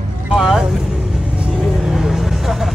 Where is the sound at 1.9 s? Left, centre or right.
Centre.